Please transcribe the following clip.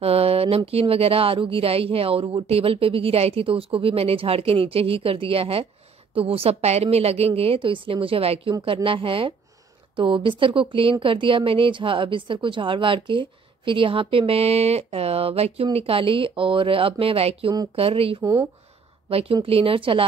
नमकीन वगैरह आरू गिराई है और वो टेबल पे भी गिराई थी, तो उसको भी मैंने झाड़ के नीचे ही कर दिया है। तो वो सब पैर में लगेंगे, तो इसलिए मुझे वैक्यूम करना है। तो बिस्तर को क्लीन कर दिया मैंने, बिस्तर को झाड़ वाड़ के। फिर यहाँ पे मैं वैक्यूम निकाली और अब मैं वैक्यूम कर रही हूँ, वैक्यूम क्लीनर चला।